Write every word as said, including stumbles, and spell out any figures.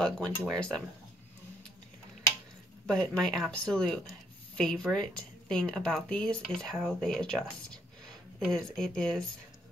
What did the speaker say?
When he wears them. But my absolute favorite thing about these is how they adjust. Is it is